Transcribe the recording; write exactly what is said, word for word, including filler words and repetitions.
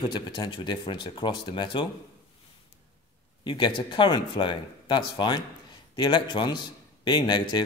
Put a potential difference across the metal, you get a current flowing. That's fine. The electrons, being negative,